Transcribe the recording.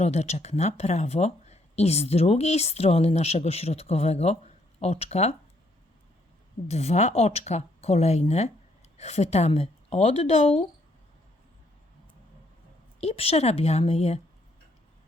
Środeczek na prawo i z drugiej strony naszego środkowego oczka dwa oczka kolejne chwytamy od dołu i przerabiamy je.